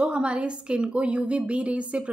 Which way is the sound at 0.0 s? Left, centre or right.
Right.